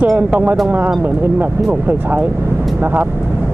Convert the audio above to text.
เจนตรงไปตรงมาเหมือน NMAX ที่ผมเคยใช้นะครับ